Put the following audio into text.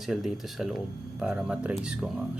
Dito sa loob para matrace ko nga.